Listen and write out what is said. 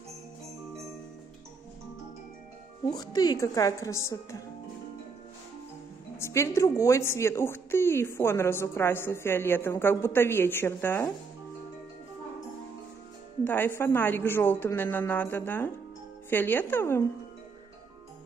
Ух ты, какая красота. Теперь другой цвет. Ух ты, фон разукрасил фиолетовым, как будто вечер, да? Да, и фонарик желтым, наверное, надо, да? Фиолетовым?